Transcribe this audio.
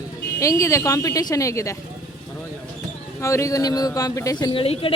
ಹೆಂಗಿದೆ ಕಾಂಪಿಟೇಷನ್, ಹೇಗಿದೆ ಅವರಿಗೂ ನಿಮಗೂ ಕಾಂಪಿಟೇಷನ್ಗಳು ಈ ಕಡೆ?